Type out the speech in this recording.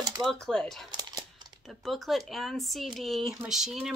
The booklet and CD, machine.